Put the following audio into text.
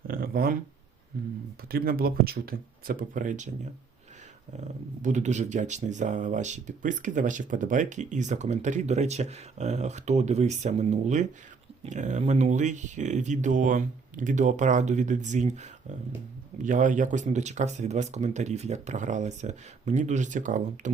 Вам потрібно було почути це попередження. Буду дуже вдячний за ваші підписки, за ваші вподобайки і за коментарі. До речі, хто дивився минулий відеопораду від Дзинь, я якось не дочекався від вас коментарів, як програлося. Мені дуже цікаво. Тому